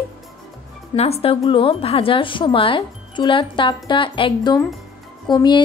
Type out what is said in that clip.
নাস্তাগুলো ভাজার সময় চুলার তাপটা একদম কমিয়ে।